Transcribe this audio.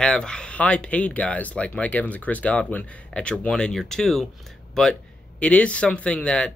Have high-paid guys like Mike Evans and Chris Godwin at your 1 and your 2, but it is something that